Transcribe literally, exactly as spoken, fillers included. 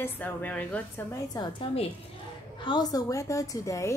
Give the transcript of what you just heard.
It's a very good tomato. Tell me, how's the weather today?